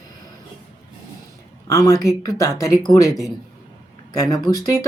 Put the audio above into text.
আমাকে একটু তাড়াতাড়ি করে দিন, কেন বুঝতেই তো।